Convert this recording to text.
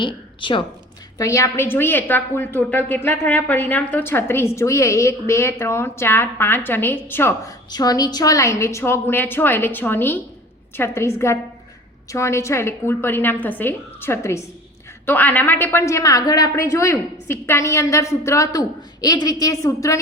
6. તો અહીંયા આપણે જોઈએ તો આ કુલ ટોટલ કેટલા થયા પરિણામ? તો 36. જોઈએ, 1, 2, 3, 4, 5 અને 6. છની છ લાઈન એટલે 6 ગુણ્યા 6 એટલે 6ની 36 ઘાત. 6 અને 6 એટલે કુલ પરિણામ થશે 36. તો આના માટે પણ જેમ આગળ આપણે જોયું સિક્કાની અંદર સૂત્ર હતું, એ જ રીતે સૂત્રની.